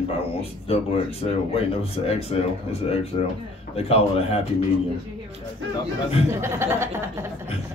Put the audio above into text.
Anybody wants double XL. Wait, no, it's an XL. It's an XL. They call it a happy medium.